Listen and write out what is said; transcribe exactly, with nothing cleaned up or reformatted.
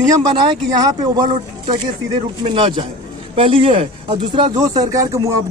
नियम बनाए कि यहाँ पे ओवरलोड ट्रकें सीधे रूट में न जाए, पहली ये है। और दूसरा, जो सरकार को मुआवजा।